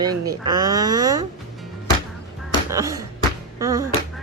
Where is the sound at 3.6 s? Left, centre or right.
Centre.